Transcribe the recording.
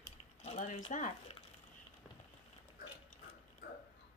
What letter is that?